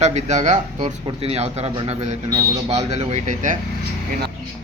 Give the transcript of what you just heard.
ಬಿದ್ದಾಗ ತೋರಿಸ್ಕೊಡ್ತೀನಿ ಯಾವ ಥರ ಬಣ್ಣ ಬಿದ್ದೈತೆ. ನೋಡ್ಬೋದು, ಬಾಲ್ದಲ್ಲಿ ವೈಟ್ ಐತೆ. ಇನ್ನು.